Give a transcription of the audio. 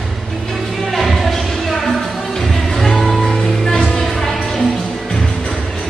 If you feel like touching your foot, you can do it. If not, stay right here.